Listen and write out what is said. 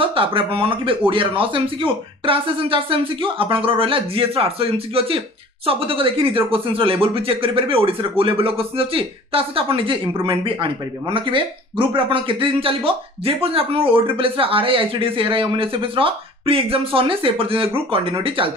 ତାପରେ ଆପଣ ମନେ ରଖିବେ, ଓଡ଼ିଆର 900 MCQ, translation 400 MCQ, ଆପଣଙ୍କର ରହିଲା ଜିଏସ୍ ର 800 MCQ ଅଛି। ସବୁତକ ଦେଖି ନିଜର କୋଶ୍ଚିନ୍ସର ଲେଭେଲ ବି ଚେକ୍ କରିପାରିବେ, ଓଡ଼ିଶାର କୋଉ ଲେଭେଲର କୋଶ୍ଚିନ୍ସ ଅଛି, ତା ସହିତ ଆପଣ ନିଜେ ଇମ୍ପ୍ରୁଭମେଣ୍ଟ ବି ଆଣିପାରିବେ। ମନେ ରଖିବେ, ଗ୍ରୁପରେ ଆପଣ କେତେ ଦିନ ଚାଲିବ? ଯେ ପର୍ଯ୍ୟନ୍ତ ଆପଣଙ୍କର OSSSର RI, ICDS, ARI, ଅମିନ SFS ର ପ୍ରି ଏକ୍ଜାମ ସରିନି, ସେ ପର୍ଯ୍ୟନ୍ତ ଗ୍ରୁପ କଣ୍ଟିନ୍ୟୁଟି ଚାଲିଥିବ।